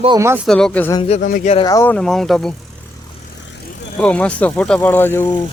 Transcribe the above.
બહુ મસ્ત લોકેશન છે. તમે ક્યારેક આવો ને માઉન્ટ આબુ, બહુ મસ્ત ફોટા પાડવા જેવું.